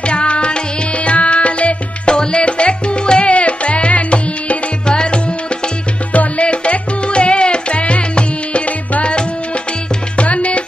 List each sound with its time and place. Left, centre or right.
0.0 s music: left
10.1 s music: left